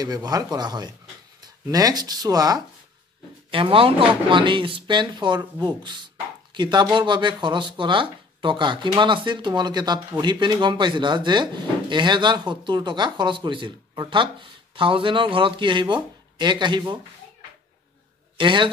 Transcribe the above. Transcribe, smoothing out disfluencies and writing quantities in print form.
ব্যৱহাৰ কৰা হয়। নেক্সট চোৱা, amount of money spend for books, কিতাপৰ বাবে খৰচ কৰা টকা কিমান আছিল? তোমালোকে তাত পঢ়ি পিনি গম পাইছিলা যে 1070 টকা খৰচ কৰিছিল। অৰ্থাৎ থাউজেণ্ডৰ ঘৰত কি আহিব? এক আহিব। এহেজাৰ।